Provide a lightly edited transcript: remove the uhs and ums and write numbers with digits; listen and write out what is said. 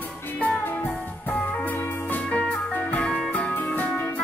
(no speech)